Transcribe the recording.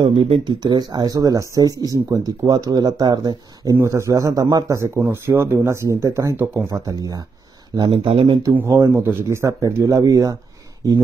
2023, a eso de las 6:54 de la tarde, en nuestra ciudad Santa Marta se conoció de un accidente de tránsito con fatalidad. Lamentablemente, un joven motociclista perdió la vida y no